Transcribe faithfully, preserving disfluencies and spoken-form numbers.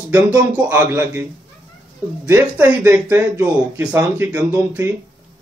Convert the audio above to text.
गंदम को आग लग गई। देखते ही देखते जो किसान की गंदम थी।